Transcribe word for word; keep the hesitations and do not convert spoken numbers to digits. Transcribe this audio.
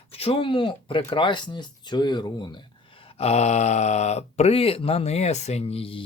В чому прекрасність цієї руни? А, при нанесенні